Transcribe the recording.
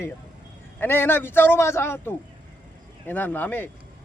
હતો અને એના વિચારોમાં જ આ હતું. એના નામે.